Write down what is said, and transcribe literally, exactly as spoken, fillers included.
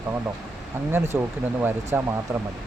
കണ്ടോ, അങ്ങനെ ചോക്കിനൊന്ന് വരച്ചാൽ മാത്രം മതി.